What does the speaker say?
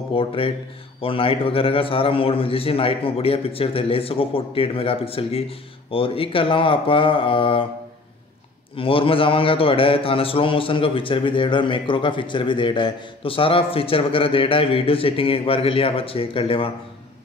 Portrait और night वगैरह का सारा मोड मिल जैसे नाइट में बढ़िया पिक्चर थे ले सको 48 मेगापिक्सल की। और एक अलावा आप मोर में जावांगा तो अड़े थाना स्लो मोशन का फीचर भी दे रहा है, मैक्रो का फीचर भी दे रहा है, तो सारा फीचर वगैरह दे रहा है। वीडियो सेटिंग एक बार के लिए आप चेक कर लेवा।